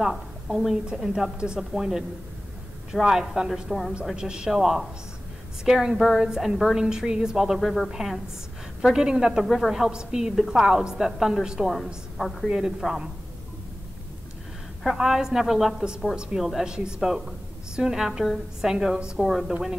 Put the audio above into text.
Up, only to end up disappointed. Dry thunderstorms are just show-offs, scaring birds and burning trees while the river pants, forgetting that the river helps feed the clouds that thunderstorms are created from. Her eyes never left the sports field as she spoke. Soon after, Sango scored the winning